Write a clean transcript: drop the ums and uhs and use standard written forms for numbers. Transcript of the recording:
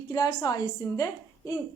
Bitkiler sayesinde.